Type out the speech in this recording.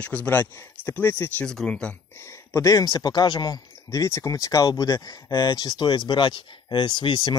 Збирати з теплиці чи з ґрунта. Подивимося, покажемо. Дивіться, кому цікаво буде, чи стоїть збирати свої сімена.